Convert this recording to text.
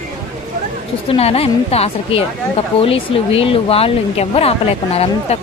చూస్తున్నారా ఎంత అసలుకి ఇంకా పోలీసులు వీళ్ళు వాళ్ళు ఇంకెవ్వరు ఆపలేకున్నారు, అంత.